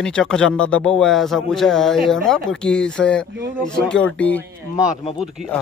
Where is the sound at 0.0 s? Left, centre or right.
Centre.